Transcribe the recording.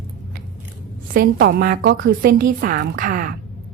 เส้นต่อมาก็คือเส้นที่ 3 ค่ะ